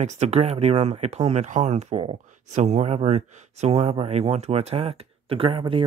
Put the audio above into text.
Makes the gravity around my opponent harmful. So wherever I want to attack, the gravity